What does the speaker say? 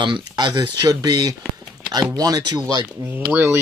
as it should be. I wanted to, like, really